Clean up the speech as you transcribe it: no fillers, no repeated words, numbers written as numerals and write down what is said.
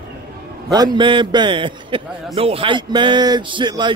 One man band. Right, no hype man, shit like